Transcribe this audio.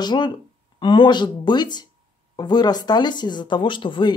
Может быть, вы расстались из-за того, что вы